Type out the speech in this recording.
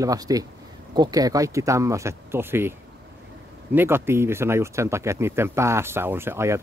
Selvästi kokee kaikki tämmöiset tosi negatiivisena just sen takia, että niiden päässä on se ajatus.